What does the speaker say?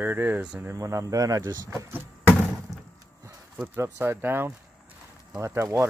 There it is. And then when I'm done, I just flip it upside down and let that water.